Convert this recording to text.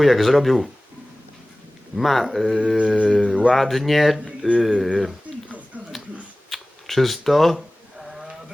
Wujek zrobił ma ładnie, czysto.